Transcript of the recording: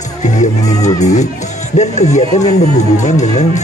video mini movie, dan kegiatan yang berhubungan dengan